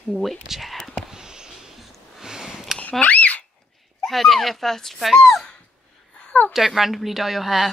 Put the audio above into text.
Witch hair. Well, heard it here first, folks. Don't randomly dye your hair.